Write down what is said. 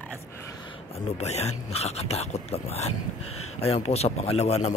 Ano ba yan? Nakakatakot naman. Ayan po sa pangalawa naman.